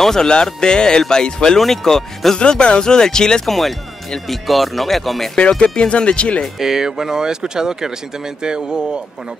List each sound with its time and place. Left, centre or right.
0.0 s speech: centre
1.6 s speech: centre
2.3 s speech: left
3.4 s speech: centre
5.6 s speech: left
6.6 s speech: centre